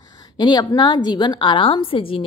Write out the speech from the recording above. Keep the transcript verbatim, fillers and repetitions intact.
यानी अपना जीवन आराम से जीने।